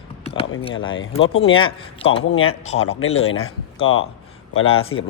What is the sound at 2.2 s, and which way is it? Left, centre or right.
Speech, left.